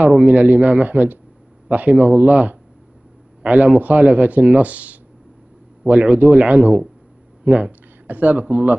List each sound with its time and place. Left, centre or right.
0.0 s speech: right